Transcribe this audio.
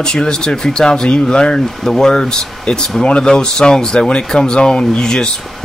Once you listen to it a few times and you learn the words, it's one of those songs that when it comes on, you just